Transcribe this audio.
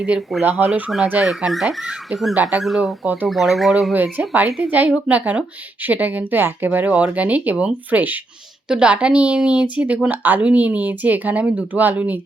কোলাহলও শোনা যায় এখানটায়। দেখুন ডাঁটাগুলো কত বড় বড় হয়েছে। বাড়িতে যাই হোক না কেন সেটা কিন্তু একেবারে অর্গানিক এবং ফ্রেশ। তো ডাঁটা নিয়ে নিয়েছি, দেখুন আলু নিয়ে নিয়েছি। এখানে আমি দুটো আলু।